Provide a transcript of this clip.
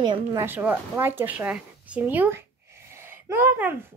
Нашего Лакиша в семью. Ну ладно.